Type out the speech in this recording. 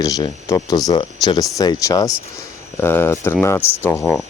Тобто через цей час, 13.